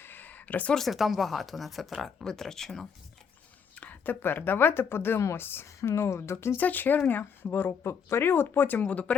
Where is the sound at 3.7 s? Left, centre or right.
Left.